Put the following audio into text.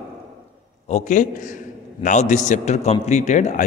Okay, now this chapter completed. I